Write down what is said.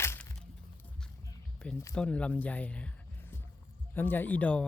เป็นต้นลำไยนะ ลำไยอีดอ